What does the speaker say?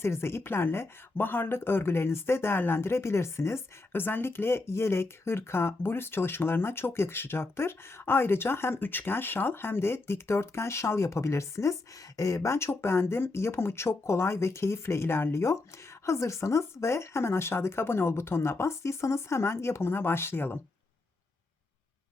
Iplerle baharlık örgülerinizde değerlendirebilirsiniz. Özellikle yelek, hırka, bluz çalışmalarına çok yakışacaktır. Ayrıca hem üçgen şal hem de dikdörtgen şal yapabilirsiniz. Ben çok beğendim. Yapımı çok kolay ve keyifle ilerliyor. Hazırsanız ve hemen aşağıdaki abone ol butonuna bastıysanız hemen yapımına başlayalım.